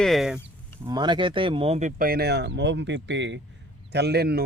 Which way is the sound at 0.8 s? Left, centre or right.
Centre.